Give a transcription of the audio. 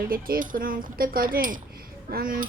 알겠지? 그럼 그때까지 나는.